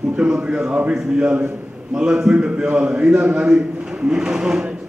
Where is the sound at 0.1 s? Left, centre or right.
Right.